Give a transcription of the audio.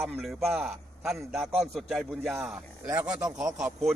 หรือว่าท่านดากอนสุดใจบุญญา แล้วก็ต้องขอขอบคุณ